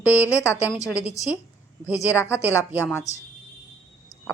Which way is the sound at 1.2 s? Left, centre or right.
Centre.